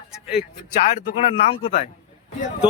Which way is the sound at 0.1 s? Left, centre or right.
Centre.